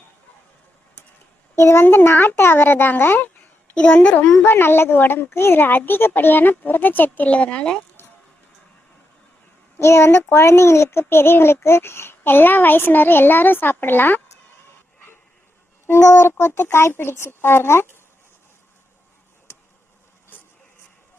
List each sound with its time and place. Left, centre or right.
1.5 s a child's voice: left
1.8 s speech: left
3.8 s a woman's voice: centre
4.4 s speech: left; by 7.8 s centre
9.7 s speech: left
16.0 s speech: left
20.3 s a sound: left